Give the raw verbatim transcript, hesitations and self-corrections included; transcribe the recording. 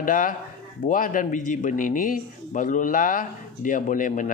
Buah dan biji benih ini, barulah dia boleh menanam.